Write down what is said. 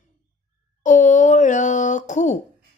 ओळखू.